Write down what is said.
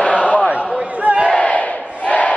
Why?